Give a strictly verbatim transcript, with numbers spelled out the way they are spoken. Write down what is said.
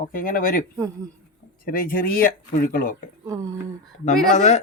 ഒക്കെ ഇങ്ങനെ വരും, ചെറിയ ചെറിയ പുഴുക്കളുമൊക്കെ. നമ്മളത്.